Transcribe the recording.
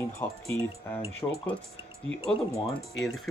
Hotkeys and shortcuts. The other one is if you